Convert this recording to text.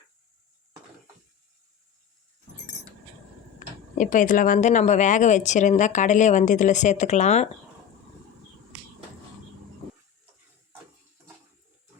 இப்போ இதில் வந்து நம்ம வேக வச்சுருந்த கடலையை வந்து இதில் சேர்த்துக்கலாம்.